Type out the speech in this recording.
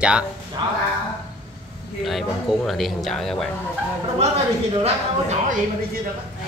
Chợ. Đây bông cuốn là đi hàng chợ các bạn. Nó mới đi chia được đó, nó nhỏ vậy mà đi chia được.